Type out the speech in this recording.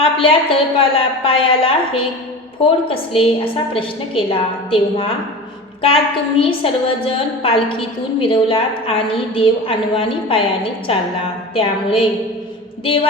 आपल्या तळपायाला हे फोड कसले असा प्रश्न केला. तेव्हा काल तुम्ही सर्वजण पालखीतून मिरवलात आणि देव अनवाणी पायाने चालला, त्यामुळे देवा.